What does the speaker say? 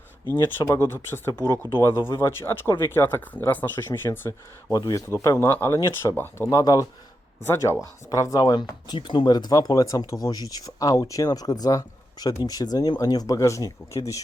I nie trzeba go przez te pół roku doładowywać, aczkolwiek ja tak raz na 6 miesięcy ładuję to do pełna, ale nie trzeba. To nadal zadziała. Sprawdzałem. Tip numer 2, polecam to wozić w aucie, na przykład za przednim siedzeniem, a nie w bagażniku. Kiedyś